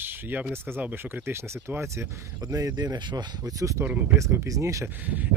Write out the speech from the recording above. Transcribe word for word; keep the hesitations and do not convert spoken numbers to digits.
Я б не сказав би, що критична ситуація. Одне єдине, що оцю сторону бризкав пізніше.